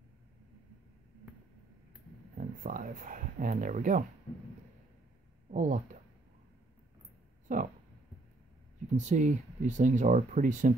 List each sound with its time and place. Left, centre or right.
2.3 s speech: right
5.5 s speech: right
7.5 s speech: right
8.9 s speech: right